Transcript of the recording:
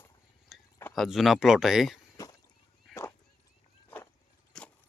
हा जुना प्लॉट आहे.